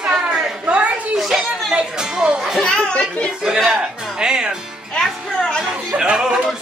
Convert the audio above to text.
Margie, make the rules. No, I can't. Look at that. And ask her. I don't do no.